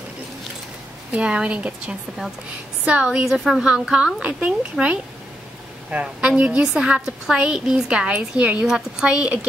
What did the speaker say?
Yeah, we didn't get the chance to build. So these are from Hong Kong, I think, right? Yeah. And you used to have to play these guys here. You have to play a